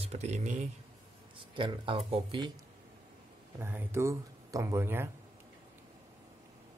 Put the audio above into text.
Seperti ini, scan all copy. Nah, itu tombolnya.